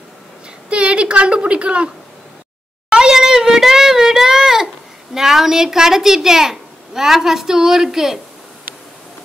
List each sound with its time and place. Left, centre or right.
0.7 s a woman's voice: right
2.9 s a sound: centre
5.1 s a woman's voice: centre